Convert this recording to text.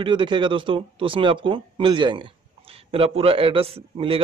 Video देखेगा दोस्तों तो उसमें आपको मिल जाएंगे, मेरा पूरा एड्रेस मिलेगा।